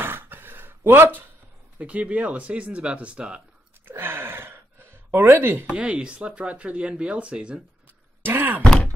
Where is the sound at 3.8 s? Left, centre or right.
Right.